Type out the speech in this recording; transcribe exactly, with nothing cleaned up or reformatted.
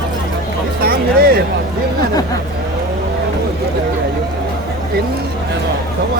ติดตามอยู่ดิเรื่องนั้น เห็น เขาว่า